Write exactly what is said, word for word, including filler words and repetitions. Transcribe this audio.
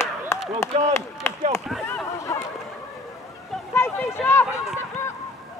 Well done. Good girl.